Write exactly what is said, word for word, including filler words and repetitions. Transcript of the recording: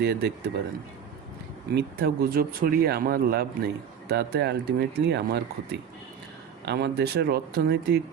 দিয়ে দেখতে পারেন। মিথ্যা গুজব ছড়িয়ে আমার লাভ নেই, তাতে আলটিমেটলি আমার ক্ষতি। আমার দেশের অর্থনৈতিক।